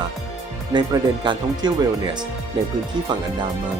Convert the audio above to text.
ในประเด็นการท่องเที่ยวเวลเนสในพื้นที่ฝั่งอันดามัน